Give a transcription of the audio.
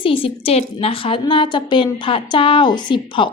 47 นะคะ น่าจะเป็นพระเจ้า10พระ